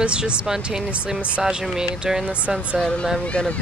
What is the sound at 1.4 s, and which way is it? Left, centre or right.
Speech, centre.